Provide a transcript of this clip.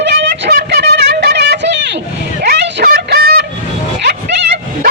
সরকারের আন্ডারে আছি। এই সরকার একটি।